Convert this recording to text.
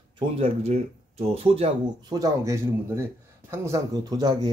좋은 도자기를 소지하고 소장하고 계시는 분들이 항상 그 도자기.